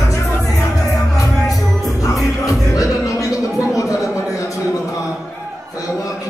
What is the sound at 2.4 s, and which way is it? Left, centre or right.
Music, left.